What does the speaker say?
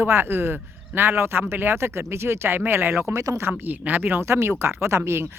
ว่าเออนะเราทำไปแล้วถ้าเกิดไม่เชื่อใจไม่อะไร เราก็ไม่ต้องทำอีกนะพี่น้องถ้ามีโอกาสก็ทำเอง